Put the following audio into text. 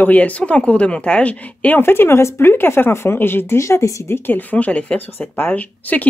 Tutoriels sont en cours de montage et en fait il me reste plus qu'à faire un fond et j'ai déjà décidé quel fond j'allais faire sur cette page, ce qui